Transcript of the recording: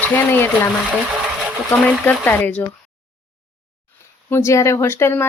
છે નહીં એટલા માટે, તો કમેન્ટ કરતા રહેજો. હું જ્યારે હોસ્ટેલમાં